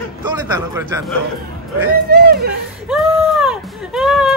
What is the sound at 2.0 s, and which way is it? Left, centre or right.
Speech, right.